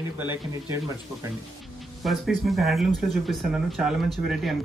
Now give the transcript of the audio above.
Bell icon hit చేయడం మర్చిపోకండి. First piece మీకు హ్యాండ్లూమ్స్లో చూపిస్తున్నాను. చాలా మంచి వెరైటీ.